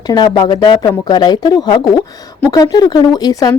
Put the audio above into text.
ಪಟ್ಟಣ ಭಾಗದ ಪ್ರಮುಖ ರೈತರು ಹಾಗೂ ಮುಖಂಡರುಗಳು ಈ ಸಂದರ್ಭ.